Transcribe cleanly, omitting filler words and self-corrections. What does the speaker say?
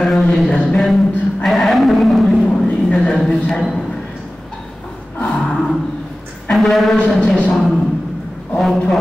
There was a judgment, I am going only in the judgment side. And there was sensation all throughout.